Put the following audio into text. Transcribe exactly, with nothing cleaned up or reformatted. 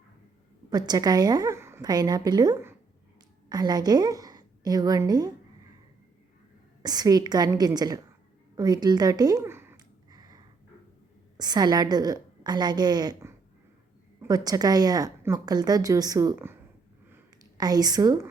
పుచ్చకాయ, పైనాపిల్, అలాగే ఇవ్వండి స్వీట్ కార్న్ గింజలు, వీటితోటి సలాడ్, అలాగే పుచ్చకాయ ముక్కలతో జ్యూసు, ఐసు.